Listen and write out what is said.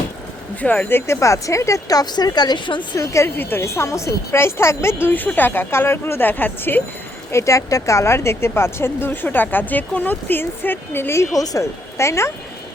দেখতে পাচ্ছেন এটা টপসের কালেকশন সিল্কের ভিতরে, সামো সিল্ক। প্রাইস থাকবে 200 টাকা। কালারগুলো দেখাচ্ছি, এটা একটা কালার দেখতে পাচ্ছেন, 200 টাকা। যে কোনো 3 সেট নিলেই হোলসেল, তাই না?